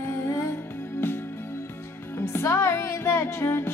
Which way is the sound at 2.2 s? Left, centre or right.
Left.